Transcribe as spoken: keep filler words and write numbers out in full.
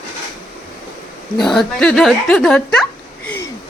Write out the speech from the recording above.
ধত্ত ধত্ত ধত্ত।